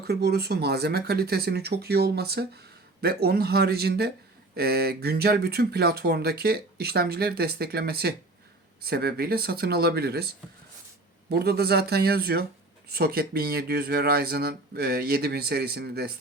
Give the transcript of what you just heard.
Bakır borusu, malzeme kalitesinin çok iyi olması ve onun haricinde güncel bütün platformdaki işlemcileri desteklemesi sebebiyle satın alabiliriz. Burada da zaten yazıyor. Socket 1700 ve Ryzen'ın 7000 serisini.